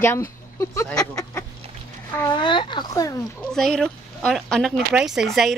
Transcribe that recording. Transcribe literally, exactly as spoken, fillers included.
Jam. Zairo. Ah, ako yung Zairo. Anak ni Price ay Zairo.